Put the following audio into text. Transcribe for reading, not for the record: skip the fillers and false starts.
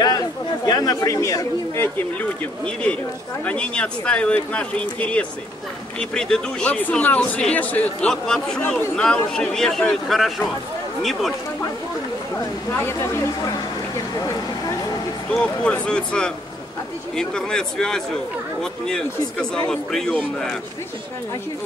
Я, например, этим людям не верю. Они не отстаивают наши интересы. И предыдущие в том Лапшу на уши числе. Вешают. Вот лапшу на уши вешают хорошо. Не больше. Кто пользуется интернет-связью, вот мне сказала приемная.